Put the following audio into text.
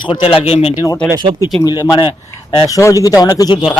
করতে লাগে, মেনটেন করতে লাগে, সব কিছু মিলে মানে সহযোগিতা অনেক কিছুর দরকার।